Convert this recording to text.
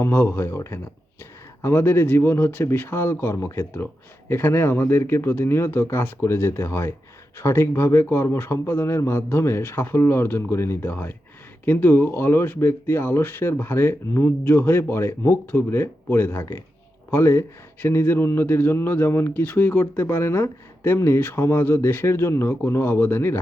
সম্ভব হয়ে ওঠে না। আমাদের এই জীবন হচ্ছে বিশাল কর্মক্ষেত্র। এখানে আমাদেরকে প্রতিনিয়ত কাজ করে যেতে হয়, সঠিকভাবে কর্ম সম্পাদনের মাধ্যমে সাফল্য অর্জন করে নিতে হয়। কিন্তু অলস ব্যক্তি আলস্যের ভারে ন্যূজ্জ হয়ে পড়ে, মুখ থুবড়ে পড়ে থাকে। ফলে সে নিজের উন্নতির জন্য যেমন কিছুই করতে পারে না, তেমনি সমাজ ও দেশের জন্য কোনো অবদানই।